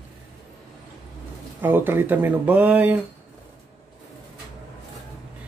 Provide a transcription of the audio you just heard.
A outra ali também no banho.